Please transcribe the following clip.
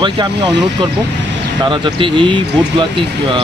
সবাইকে আমি অনুরোধ করব, তারা যাতে এই ভোটগুলাকে